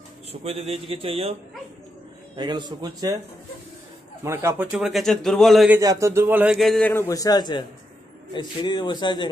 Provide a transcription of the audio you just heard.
শুকোতে দিয়েছি কিছু, এই এখানে শুকুচ্ছে। মানে কাপড় চোপড় কেচে দুর্বল হয়ে গেছে, এত দুর্বল হয়ে গেছে যে এখানে বসে আছে, এই সিঁড়িতে বসে আছে।